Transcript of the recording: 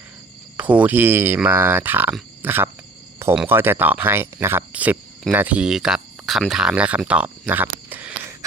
ผู้ที่มาถามนะครับ ผมก็จะตอบให้นะครับ 10 นาทีกับคำถามและคำตอบนะครับ